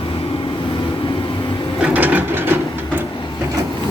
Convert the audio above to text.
(no speech)